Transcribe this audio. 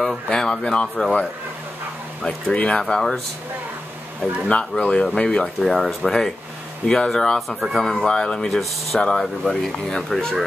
Damn, I've been on for what? Like 3.5 hours? Not really, maybe like 3 hours. But hey, you guys are awesome for coming by. Let me just shout out everybody in here. I'm pretty sure.